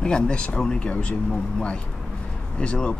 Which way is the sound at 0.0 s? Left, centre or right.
Centre.